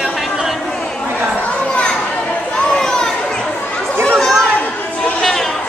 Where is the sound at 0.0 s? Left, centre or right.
Centre.